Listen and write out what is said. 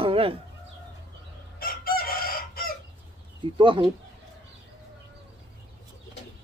Chỉ tua hả?